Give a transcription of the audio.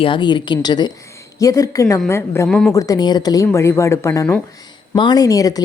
இருக்கின்றது. எதற்கு நம்ம பிரம்ம முகூர்த்த நேரத்திலையும் வழிபாடு பண்ணணும், மாலை நேரத்திலையும்.